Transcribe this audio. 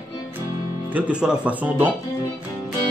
Quelle que soit la façon dont.